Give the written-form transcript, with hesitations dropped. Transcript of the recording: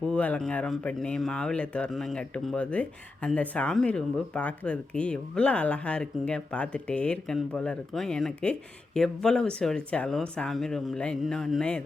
பூ அலங்காரம் பண்ணி மாவிலை தோரணம் கட்டும்போது அந்த சாமி ரூம்பு பார்க்குறதுக்கு எவ்வளோ அழகாக இருக்குங்க. பார்த்துட்டே இருக்கணும் போல் இருக்கும். எனக்கு எவ்வளவு சோடிச்சாலும் சாமி ரூமில் இன்னொன்று.